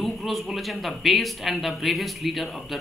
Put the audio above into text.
Luke রোজ বলেছেন the best and the bravest leader of the